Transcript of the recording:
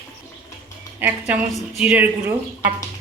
1 চামচ জিরের গুঁড়ো, হাফ।